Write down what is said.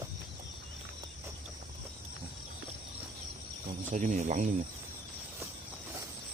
ใส่อยู่นี่หลังหนึ่ง